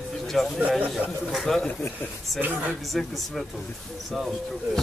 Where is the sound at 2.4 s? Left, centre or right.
Right.